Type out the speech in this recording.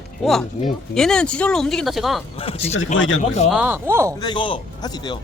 우와. 얘는 지절로 움직인다, 제가. 지금까지 그거 얘기한 거예요. 아, 우와. 근데 이거 할 수 있대요.